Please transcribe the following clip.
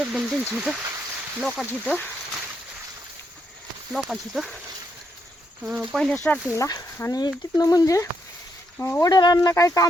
एकदम त्यांच्या इथं, लोकांच्या इथं पहिल्या स्टार्टिंगला. आणि तिथनं म्हणजे वडिलांना काय काम.